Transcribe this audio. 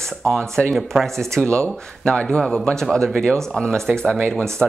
On setting your prices too low. Now I do have a bunch of other videos on the mistakes I made when starting.